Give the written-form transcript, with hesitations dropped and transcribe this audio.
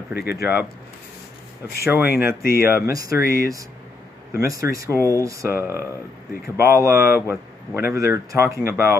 A pretty good job of showing that the mysteries, the mystery schools, the Qabalah, whenever they're talking about